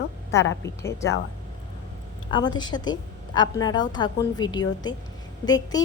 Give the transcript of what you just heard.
তারাপীঠে যাওয়া। আমাদের সাথে আপনারাও থাকুন ভিডিওতে। দেখতেই।